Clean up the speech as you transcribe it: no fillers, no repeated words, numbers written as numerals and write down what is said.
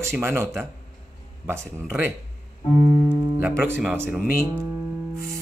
Próxima nota va a ser un re. La próxima va a ser un mi.